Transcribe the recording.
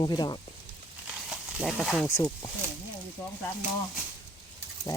พี่น้อง ได้บักฮุ่งสุก ยังอยู่สองสามหน่อ ได